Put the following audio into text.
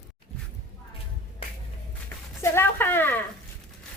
เสร็จแล้วค่ะ